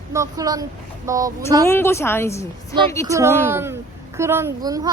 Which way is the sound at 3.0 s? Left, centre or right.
Centre.